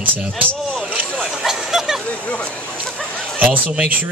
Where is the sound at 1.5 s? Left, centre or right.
Centre.